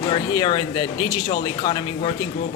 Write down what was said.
We're here in the Digital Economy Working Group.